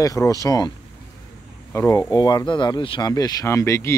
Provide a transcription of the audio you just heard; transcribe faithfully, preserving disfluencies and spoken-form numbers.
Хуросон ро оварда, дар рӯзи шанбе шанбегӣ.